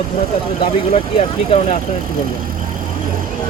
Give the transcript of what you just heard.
আসলে দাবিগুলো কি আর কি কারণে আসলেন একটু বলবেন।